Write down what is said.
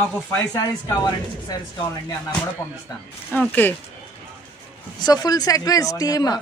మాకు 5 శారీస్ కావాలండి, 6 శారీస్ కావాలండి అన్నా కూడా పంపిస్తాను. Okay, so full set wise team.